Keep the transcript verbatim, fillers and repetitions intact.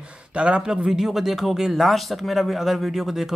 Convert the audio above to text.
तो अगर आप लोग वीडियो को देखोगे लास्ट तक, मेरा अगर वीडियो को देखोगे।